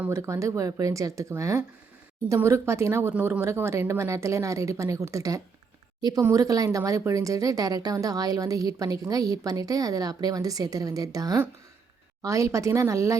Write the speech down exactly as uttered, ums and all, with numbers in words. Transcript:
முறுக்கு வந்து பிழிஞ்சு எடுத்துக்குவேன். இந்த முறுக்கு பார்த்திங்கன்னா ஒரு நூறு முறுக்கு ஒரு ரெண்டு மணி நேரத்துலேயே நான் ரெடி பண்ணி கொடுத்துட்டேன். இப்போ முறுக்கெல்லாம் இந்த மாதிரி பிழிஞ்சிட்டு டைரெக்டாக வந்து ஆயில் வந்து ஹீட் பண்ணிக்கோங்க. ஹீட் பண்ணிவிட்டு அதில் அப்படியே வந்து சேர்த்துற வேண்டியது தான். ஆயில் பார்த்திங்கன்னா நல்லா.